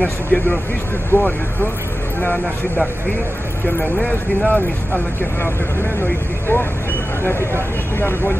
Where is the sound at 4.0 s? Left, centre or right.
Left.